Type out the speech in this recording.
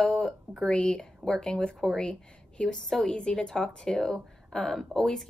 Great working with Corey. He was so easy to talk to, always.